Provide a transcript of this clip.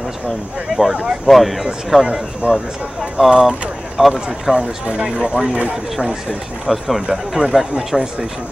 Congressman Vargas. Vargas. It's Congressman Vargas. Obviously, Congressman, you were on your way to the train station. I was coming back. Coming back from the train station.